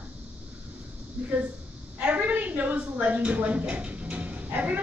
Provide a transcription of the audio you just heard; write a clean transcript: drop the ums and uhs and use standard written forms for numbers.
Because everybody knows the legend of Lincoln. Everybody.